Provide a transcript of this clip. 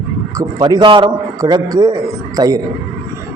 பரிகாரம் கிழக்கு தயிர்.